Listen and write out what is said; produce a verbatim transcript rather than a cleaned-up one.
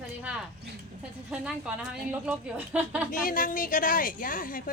วัสดีค่ะเธอเธอเธอนั่งก่อนนะคะยังลกๆอยู่ นี่นั่งนี่ก็ได้ย่าให้เพื่อน